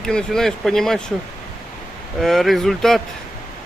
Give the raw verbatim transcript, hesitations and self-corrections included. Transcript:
Починаєш розуміти, що е, результат.